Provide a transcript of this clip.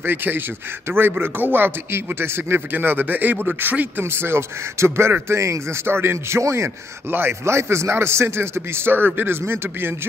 Vacations. They're able to go out to eat with their significant other. They're able to treat themselves to better things and start enjoying life. Life is not a sentence to be served. It is meant to be enjoyed.